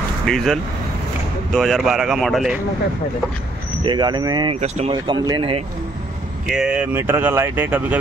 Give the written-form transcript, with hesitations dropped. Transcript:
Diesel, 2012 का model है। ये गाड़ी में कस्टमर का कंप्लेन है कि मीटर का लाइट है कभी कभी।